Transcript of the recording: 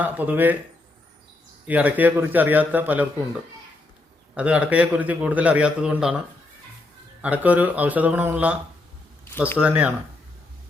പൊതുവെ ഈ അടക്കയെക്കുറിച്ച് അറിയാത്ത പലർക്കും ഉണ്ട്. അത് അടക്കയെക്കുറിച്ച് കൂടുതൽ അറിയാത്തത് കൊണ്ടാണ്. അടക്ക ഒരു ഔഷധ ഗുണമുള്ള വസ്തു തന്നെയാണ്.